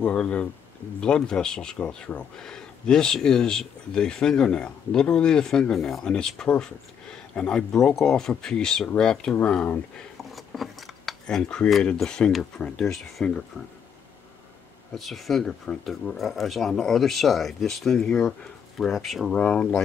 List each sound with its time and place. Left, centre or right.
0.0 s speech: centre
9.3 s speech: left
9.9 s scissors: centre
11.2 s speech: centre
15.0 s speech: centre
19.4 s speech: centre